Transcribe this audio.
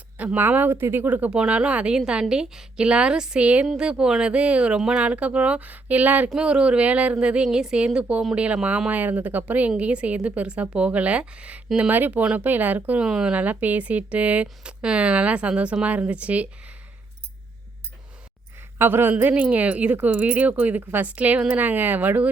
மாமாவுக்கு திதி கொடுக்க போனாலும் அதையும் தாண்டி எல்லோரும் சேர்ந்து போனது ரொம்ப நாளுக்கு அப்புறம். எல்லாருக்குமே ஒரு ஒரு வேலை இருந்தது, எங்கேயும் சேர்ந்து போக முடியலை. மாமா இறந்ததுக்கப்புறம் எங்கேயும் சேர்ந்து பெருசாக போகலை. இந்த மாதிரி போனப்போ எல்லாருக்கும் நல்லா பேசிட்டு நல்லா சந்தோஷமாக இருந்துச்சு. அப்புறம் வந்து நீங்கள் இதுக்கு வீடியோக்கு இதுக்கு ஃபஸ்ட்லேயே வந்து நாங்கள் வடுவூர்.